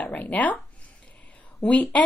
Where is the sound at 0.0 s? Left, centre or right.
Left.